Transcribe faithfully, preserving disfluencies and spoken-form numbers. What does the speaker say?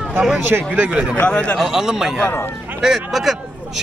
Tamam şey güle güle demek. Al- alınmayın yani. Evet bakın.